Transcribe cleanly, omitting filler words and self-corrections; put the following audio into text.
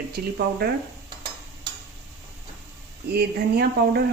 Chilli powder, ये धनिया powder.